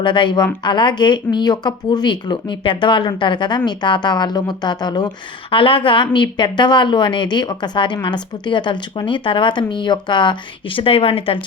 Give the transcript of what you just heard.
కులదైవం, అలాగే మీ యొక్క పూర్వీకులు, మీ పెద్దవాళ్ళు ఉంటారు కదా, మీ తాత వాళ్ళు, ముత్తాతలు, అలాగా మీ పెద్దవాళ్ళు అనేది ఒకసారి మనస్ఫూర్తిగా తలుచుకొని తర్వాత మీ యొక్క ఇష్టదైవాన్ని.